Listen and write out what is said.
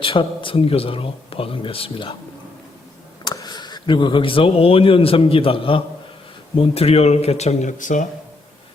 첫 선교사로 파송됐습니다. 그리고 거기서 5년 섬기다가 몬트리올 개척 역사,